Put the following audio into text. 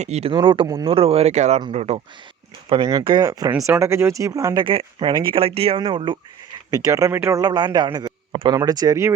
200 തൊട്ട് 300 രൂപ വരെ കയറാറുണ്ട് കേട്ടോ. അപ്പോൾ നിങ്ങൾക്ക് ഫ്രണ്ട്സിനോടൊക്കെ ചോദിച്ച് ഈ പ്ലാന്റൊക്കെ വേണമെങ്കിൽ കളക്ട് ചെയ്യാവുന്നേ ഉള്ളൂ. മിക്കവരുടെ വീട്ടിലുള്ള പ്ലാന്റാണിത്. അപ്പോൾ നമ്മുടെ ചെറിയ.